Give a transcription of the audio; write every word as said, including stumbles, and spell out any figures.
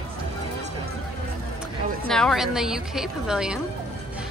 Now we're in the U K Pavilion.